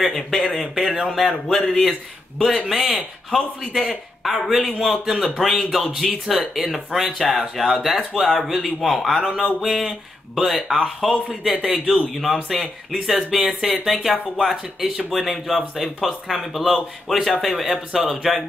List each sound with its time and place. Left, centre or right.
0.0 s a man's voice: centre